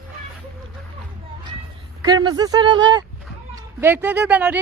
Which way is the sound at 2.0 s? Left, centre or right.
Centre.